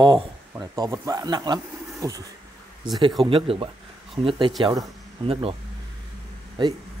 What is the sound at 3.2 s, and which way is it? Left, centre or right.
Speech, right.